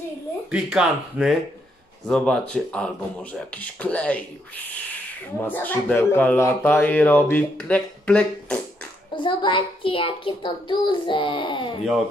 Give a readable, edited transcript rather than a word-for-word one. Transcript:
Pikantny. Zobaczcie, albo może jakiś klej. Ma skrzydełka, lata i robi plek, plek. Zobaczcie, jakie to duże.